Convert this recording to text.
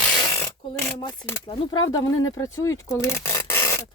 коли нема світла. Ну, правда, вони не працюють, коли.